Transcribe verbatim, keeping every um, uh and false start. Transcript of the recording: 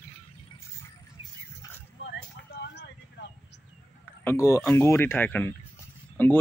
अगो अंगूर ही था खन। अंगूर।